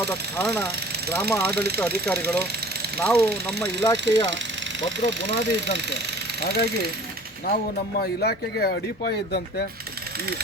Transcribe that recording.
ಆದ ಕಾರಣ ಗ್ರಾಮ ಆಡಳಿತ ಅಧಿಕಾರಿಗಳು ನಾವು ನಮ್ಮ ಇಲಾಖೆಯ ಭದ್ರ ಬುನಾದಿ ಇದ್ದಂತೆ. ಹಾಗಾಗಿ ನಾವು ನಮ್ಮ ಇಲಾಖೆಗೆ ಅಡಿಪಾಯ ಇದ್ದಂತೆ. ಈ.